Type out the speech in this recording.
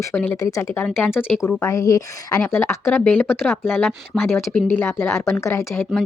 पुष्प नेले तरी चालते, कारण त्यांचंच एक रूप आहे हे. आणि आपल्याला 11 बेलपत्र आपल्याला महादेवाच्या पिंडीला आपल्याला अर्पण करायचे आहेत. म्हणजे.